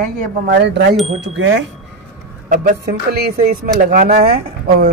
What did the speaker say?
ये अब हमारे ड्राई हो चुके हैं। अब बस सिंपली इसे इसमें लगाना है और।